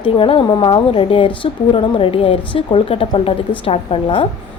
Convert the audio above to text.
பார்த்திங்கன்னா நம்ம மாவும் ரெடி ஆயிடுச்சு, பூரணமும் ரெடி ஆயிடுச்சு. கொழுக்கட்டை பண்ணுறதுக்கு ஸ்டார்ட் பண்ணலாம்.